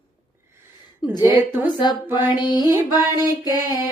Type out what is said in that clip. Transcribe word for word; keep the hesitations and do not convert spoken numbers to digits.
जे तू सपनी बन के।